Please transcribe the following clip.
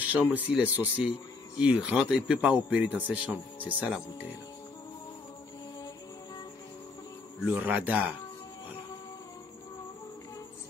Chambre, si les sorciers, ils rentrent, ils ne peuvent pas opérer dans cette chambre. C'est ça la bouteille là. Le radar. Voilà.